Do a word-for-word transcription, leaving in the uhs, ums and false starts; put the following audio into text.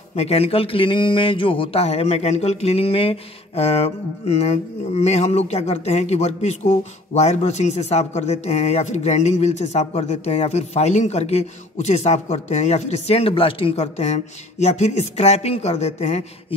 Mechanical cleaning में जो होता है, मैकेनिकल क्लीनिंग में आ, में हम लोग क्या करते हैं कि वर्कपीस को वायर ब्रशिंग से साफ़ कर देते हैं, या फिर ग्राइंडिंग व्हील से साफ़ कर देते हैं, या फिर फाइलिंग करके उसे साफ़ करते हैं, या फिर सैंड ब्लास्टिंग करते हैं, या फिर स्क्रैपिंग कर देते हैं।